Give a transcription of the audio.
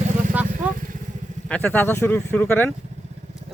আচ্ছা চাচা, শুরু শুরু করেন।